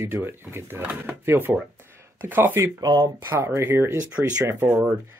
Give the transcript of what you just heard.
You do it, you get the feel for it. The coffee pot right here is pretty straightforward.